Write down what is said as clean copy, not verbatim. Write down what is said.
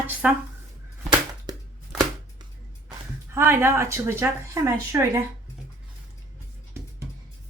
Açsam hala açılacak. Hemen şöyle.